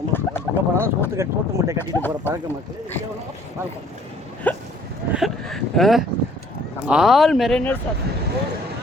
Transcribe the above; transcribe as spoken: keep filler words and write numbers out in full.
எங்கே போனாலும் சோத்து கட்டி சோத்து மூட்டை கட்டிட்டு போகிற பழக்கம் இருக்கு. இங்கே வேணாலும் பார்ப்போம். All mariners.